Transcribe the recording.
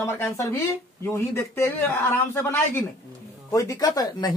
Number का answer भी यूं ही देखते हुए आराम से बनाएगी नहीं, कोई दिक्कत नहीं।